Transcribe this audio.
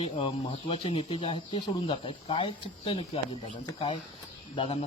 महत्वाचे नेते जे आहेत ते सोडून जात आहेत. काय चुकतंय नक्की अजितदादांचं? काय दादांना?